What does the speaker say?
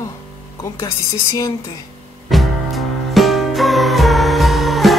Con casi se siente.